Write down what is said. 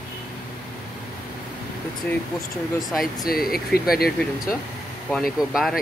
यो चाहिँ पोस्टरको साइज चाहिँ 1 fit by 1.5 fit हुन्छ, भनेको 12।